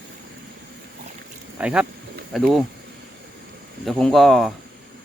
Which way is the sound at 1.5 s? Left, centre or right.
Centre.